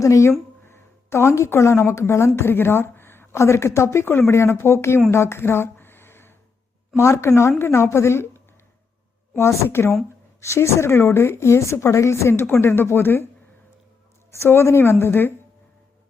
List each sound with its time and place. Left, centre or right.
0.0 s a woman's voice: left
5.1 s a sound: left
6.9 s a woman's voice: left
14.3 s speech: left